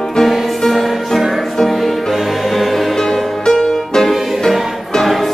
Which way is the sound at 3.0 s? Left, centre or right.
Centre.